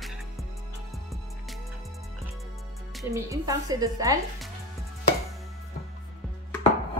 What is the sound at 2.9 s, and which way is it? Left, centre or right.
Speech, centre.